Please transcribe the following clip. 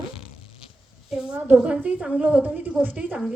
तेव्हा दोघांचंही चांगलं होतं आणि ती गोष्टही चांगली.